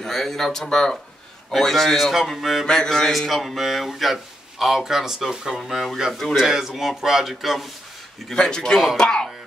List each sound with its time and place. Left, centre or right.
0.0 s speech: centre
2.6 s speech: centre
3.1 s speech: centre
8.4 s speech: centre